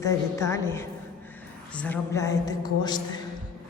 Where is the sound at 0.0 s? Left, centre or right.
Centre.